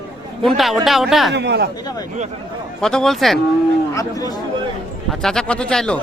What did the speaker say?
কোনটা? ওটা ওটা কত বলছেন? আর চাচা কত চাইলো?